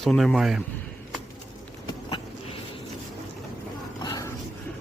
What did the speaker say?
Немає.